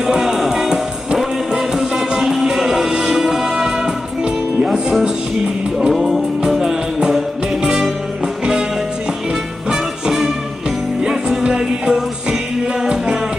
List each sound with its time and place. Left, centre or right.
0.0 s music: centre
5.8 s music: centre
9.7 s music: centre